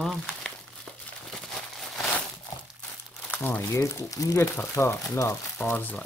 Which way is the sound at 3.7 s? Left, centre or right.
Left.